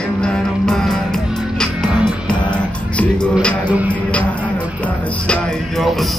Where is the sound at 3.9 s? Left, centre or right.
Centre.